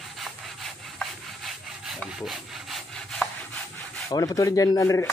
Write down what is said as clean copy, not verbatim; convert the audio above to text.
Yan po. O, naputulin dyan, ano,